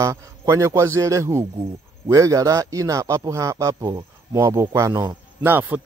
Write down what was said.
Kwanyekwaziere ha ugwu wee ghara ị na-akpapụ ha akpapụ ma ọ bụkwanụ na-afụta.